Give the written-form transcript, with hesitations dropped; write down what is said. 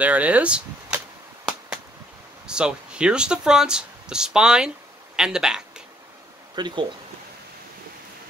There it is. So here's the front, the spine, and the back. Pretty cool.